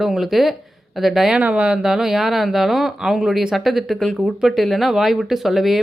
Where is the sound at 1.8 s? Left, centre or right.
Centre.